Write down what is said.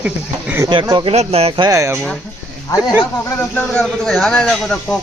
या कोकणात नाही, खय आहे मग? अरे, ह्या कोकणात असल्यावर काय, ह्या नाही दाखवता.